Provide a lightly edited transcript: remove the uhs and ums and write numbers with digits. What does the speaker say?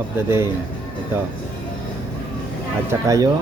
Of the day. Ito. At saka yung